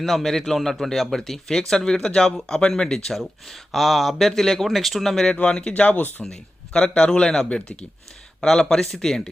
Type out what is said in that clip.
కింద మెరిట్లో ఉన్నటువంటి అభ్యర్థి ఫేక్ సర్టిఫికేట్తో జాబ్ అపాయింట్మెంట్ ఇచ్చారు. ఆ అభ్యర్థి లేకపోతే నెక్స్ట్ ఉన్న మెరిట్ వానికి జాబ్ వస్తుంది, కరెక్ట్ అర్హులైన అభ్యర్థికి. మరి వాళ్ళ పరిస్థితి ఏంటి?